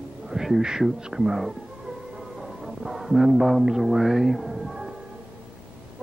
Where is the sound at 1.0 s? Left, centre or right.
Centre.